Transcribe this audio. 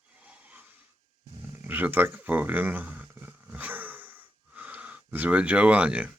że tak powiem, złe działanie.